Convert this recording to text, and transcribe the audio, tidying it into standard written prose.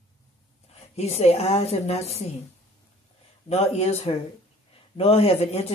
He said, eyes have not seen, nor ears heard, nor have it entered.